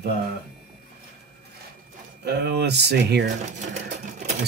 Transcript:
Let's see here. I